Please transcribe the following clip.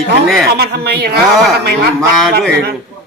กันแน่ เอามาทำไมอะเอามาทำไมวัด มาด้วย นะ